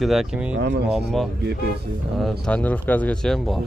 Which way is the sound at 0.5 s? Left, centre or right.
Right.